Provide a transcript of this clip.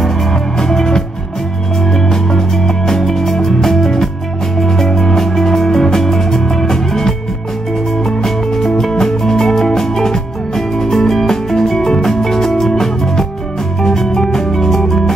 (no speech)